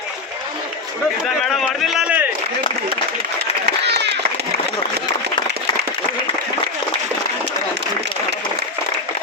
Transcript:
Madam వర్ధిల్లాలి.